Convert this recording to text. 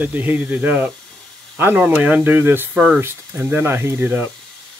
That they heated it up. I normally undo this first and then I heat it up.